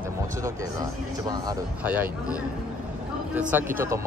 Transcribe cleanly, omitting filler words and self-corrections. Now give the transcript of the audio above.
で、持ち時計が一番ある早いんで、さっきちょっと。